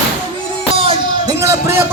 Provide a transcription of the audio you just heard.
നിങ്ങളെ പ്രിയ.